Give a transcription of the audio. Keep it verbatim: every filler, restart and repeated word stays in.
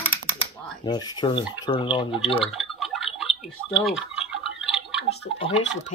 Now she's turning, turning on your gas. Your stove. Where's the, oh, here's the pan.